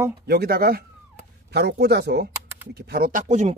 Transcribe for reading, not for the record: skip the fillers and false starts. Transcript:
여기다가 바로 꽂아서 이렇게 바로 딱 꽂으면.